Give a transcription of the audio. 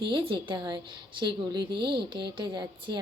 দিয়ে যেতে হয়, সেই গলি দিয়ে হেঁটে হেঁটে যাচ্ছি।